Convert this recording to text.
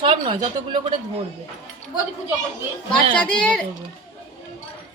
সব নয়, যতগুলো করে ধরবে। বাচ্চাদের। হ্যাঁ, পুজো করবে।